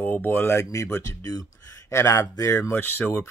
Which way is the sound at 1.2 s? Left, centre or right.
Left.